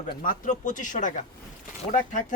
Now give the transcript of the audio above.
মাত্র 2500 টাকা। প্রোডাক্ট থাকতে।